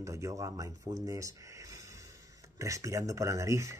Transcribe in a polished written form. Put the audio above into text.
Yoga, mindfulness, respirando por la nariz.